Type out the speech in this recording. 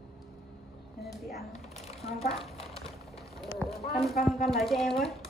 Nên chị ăn ngon quá. Con lấy cho em với.